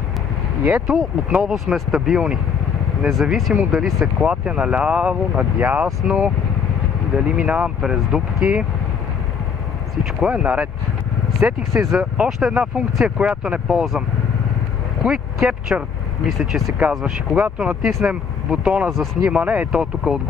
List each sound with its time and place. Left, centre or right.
0.7 s speech: centre
10.2 s speech: centre
11.3 s speech: right
12.0 s speech: centre
15.0 s speech: centre
16.3 s speech: centre